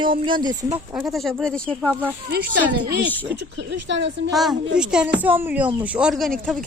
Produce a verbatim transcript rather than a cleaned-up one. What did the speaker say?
on milyon diyorsun. Bak arkadaşlar, burada Şerif abla Üç tane, üç küçük, üç tanesini Ha, üç tanesi on milyonmuş. Organik tabii.